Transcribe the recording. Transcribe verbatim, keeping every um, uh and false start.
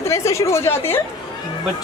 कितने से शुरू हो जाती है?